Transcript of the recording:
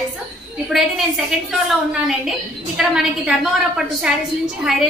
ఇప్పుడైతే నేను second floor లో ఉన్నానండి. ఇక్కడ మనకి ధర్మవరం పట్టు శారీస్ నుంచి హై రేంజ్.